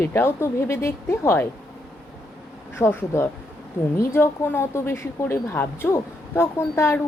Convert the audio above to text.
সেটাও তো ভেবে দেখতে হয়। শশধর, তুমি যখন অত বেশি করে ভাবছো তখন তার।